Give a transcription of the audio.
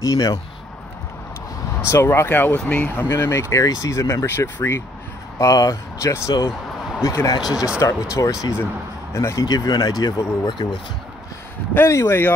Email. So rock out with me. I'm gonna make Aries season membership free, just so we can actually just start with Taurus season and I can give you an idea of what we're working with. Anyway, y'all.